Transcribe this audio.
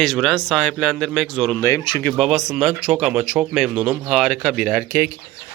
Mecburen sahiplendirmek zorundayım. Çünkü babasından çok ama çok memnunum. Harika bir erkek.